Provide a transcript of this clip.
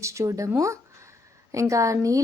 చూడడము. ఇంకా నీళ్ళు.